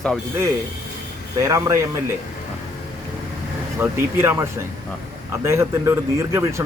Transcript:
ഇത് Perambra MLA TP Ramakrishnan അദ്ദേഹത്തിന്റെ ഒരു ദീർഘവീക്ഷണ.